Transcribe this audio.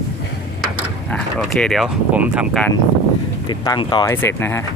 อ่ะโอเคเดี๋ยวผมทำการ ติดตั้งต่อให้เสร็จนะฮะ